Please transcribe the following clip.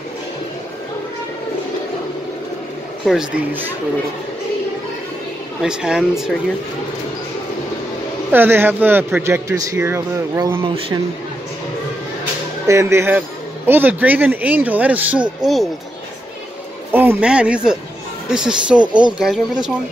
Of course, these little nice hands right here. They have the projectors here, all the World of Motion. And they have, oh, the Graven Angel. That is so old. Oh man, this is so old, guys. Remember this one?